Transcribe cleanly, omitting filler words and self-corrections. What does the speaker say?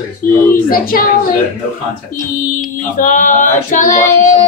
He's a challenge. No context. He's a challenge.